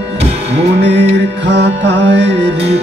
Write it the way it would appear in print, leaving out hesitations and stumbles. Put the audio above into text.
মনের খাতায়।